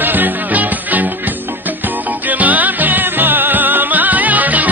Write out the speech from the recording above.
ድማም ድማም።